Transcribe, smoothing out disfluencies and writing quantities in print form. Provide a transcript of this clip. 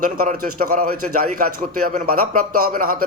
করার চেষ্টা করা হয়েছে। যাই কাজ করতে যাবেন বাধাপ্রাপ্ত হবেন, হাতের।